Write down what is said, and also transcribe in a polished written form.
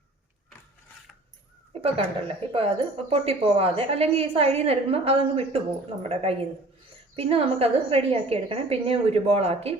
ഇപ്പോൾ കണ്ടല്ലോ, ഇപ്പോൾ അത് പൊട്ടിപ്പോവാതെ, അല്ലെങ്കിൽ ഈ സൈഡിൽ നിന്ന് എടുക്കുമ്പോൾ അതങ്ങ് വിട്ടുപോകും നമ്മുടെ കയ്യിൽ നിന്ന്. പിന്നെ നമുക്കത് റെഡിയാക്കി എടുക്കണം. പിന്നെ ഒരു ബോളാക്കി.